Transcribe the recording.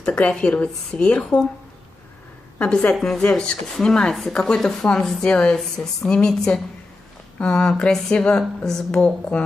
Фотографировать сверху. Обязательно, девочки, снимайте, какой-то фон сделайте, снимите красиво сбоку.